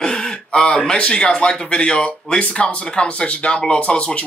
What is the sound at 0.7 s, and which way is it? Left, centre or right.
Speech, left.